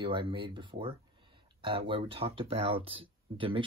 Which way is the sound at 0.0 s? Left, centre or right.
Centre.